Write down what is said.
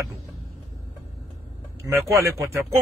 Don, mais ko ale ko tɛ ko.